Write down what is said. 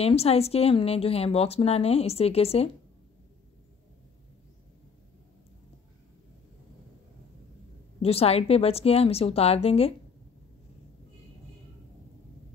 Same size के हमने जो है बॉक्स बनाने हैं इस तरीके से। जो साइड पे बच गया हम इसे उतार देंगे।